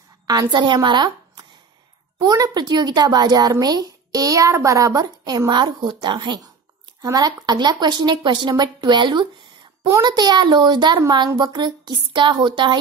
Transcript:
Answer है हमारा पूर्ण प्रतियोगिता बाजार में AR बराबर MR होता है। हमारा अगला क्वेश्चन है क्वेश्चन नंबर 12, पूर्णतया लोचदार मांग वक्र किसका होता है?